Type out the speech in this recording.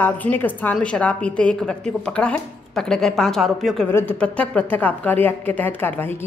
सार्वजनिक स्थान में शराब पीते एक व्यक्ति को पकड़ा है। पकड़े गए 5 आरोपियों के विरुद्ध पृथक पृथक आबकारी एक्ट के तहत कार्रवाई की।